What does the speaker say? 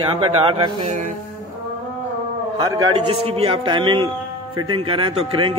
यहाँ पे डाट रखते हैं। हर गाड़ी जिसकी भी आप टाइमिंग फिटिंग करें तो क्रैंक।